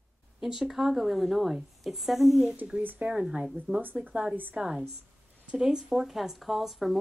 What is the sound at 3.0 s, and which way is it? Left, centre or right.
Speech, right.